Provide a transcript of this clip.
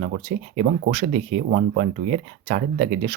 করছি এবং কোষে দেখে 1.2 এর চারের দাগে যে।